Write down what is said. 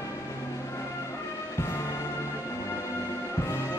(no speech)